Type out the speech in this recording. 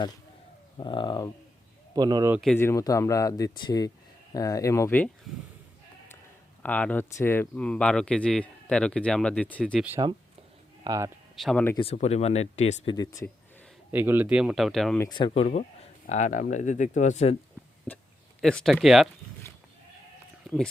15 কেজির মতো আমরা দিচ্ছি এমওবি, আর হচ্ছে 12 কেজি 13 কেজি আমরা দিচ্ছি জিপসাম, আর সামান্য কিছু পরিমাণে টিএসপি দিচ্ছি। এগুলো দিয়ে মোটামুটি আমরা মিক্সার করব। আর আমরা এই যে দেখতে পাচ্ছেন extra care.